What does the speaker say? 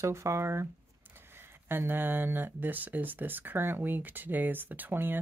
So far. And then this is this current week. Today is the 20th.